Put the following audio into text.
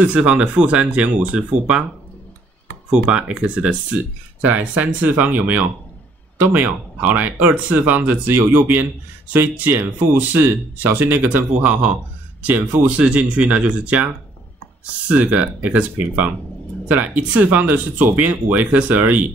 四次方的负3减5是负8，负8 x 的4。再来三次方有没有？都没有。好，来二次方的只有右边，所以减负4，小心那个正负号哈，减负4进去，那就是加4个 x 平方。再来一次方的是左边5x 而已。